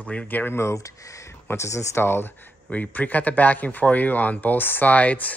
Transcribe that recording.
get removed once it's installed. We pre-cut the backing for you on both sides.